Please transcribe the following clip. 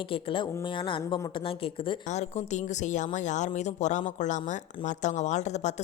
கேட்கல, உண்மையான அன்பை மட்டும்தான் கேட்குது. யாருக்கும் தீங்கு செய்யாமல், யார் மீதும் பொறாமை கொள்ளாமல், மற்றவங்க வாழ்கிறத பார்த்து.